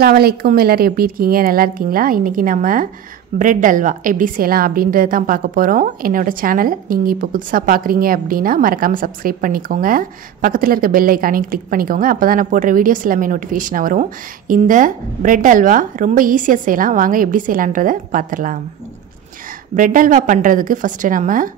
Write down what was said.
அஸ்ஸலாமு அலைக்கும். எல்லோரும் எப்படி இருக்கீங்க? நல்லா இருக்கீங்களா? இன்றைக்கி நம்ம பிரெட் அல்வா எப்படி செய்யலாம் அப்படின்றத தான் பார்க்க போகிறோம். என்னோடய சேனல் நீங்கள் இப்போ புதுசாக பார்க்குறீங்க அப்படின்னா மறக்காமல் சப்ஸ்கிரைப் பண்ணிக்கோங்க. பக்கத்தில் இருக்க பெல் ஐக்கானையும் கிளிக் பண்ணிக்கோங்க. அப்போ தான் நான் போடுற வீடியோஸ் எல்லாமே நோட்டிஃபிகேஷனாக வரும். இந்த பிரெட் அல்வா ரொம்ப ஈஸியாக செய்யலாம். வாங்க எப்படி செய்யலான்றதை பார்த்துடலாம். பிரெட் அல்வா பண்ணுறதுக்கு ஃபஸ்ட்டு நம்ம